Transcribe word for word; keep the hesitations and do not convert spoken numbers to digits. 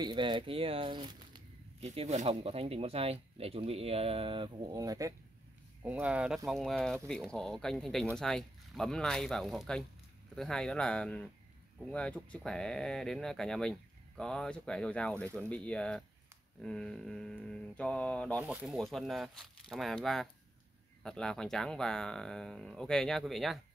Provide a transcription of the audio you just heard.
Về cái cái cái vườn hồng của Thanh Tình Bonsai để chuẩn bị phục vụ ngày Tết. Cũng rất mong quý vị ủng hộ kênh Thanh Tình Bonsai, bấm like và ủng hộ kênh. Thứ hai đó là cũng chúc sức khỏe đến cả nhà mình có sức khỏe dồi dào để chuẩn bị um, cho đón một cái mùa xuân năm hai nghìn hai mươi ba thật là hoành tráng và ok nhá quý vị nhá.